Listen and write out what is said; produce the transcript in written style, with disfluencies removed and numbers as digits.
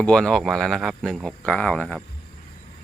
ขบวนออกมาแล้วนะครับ 169 นะครับ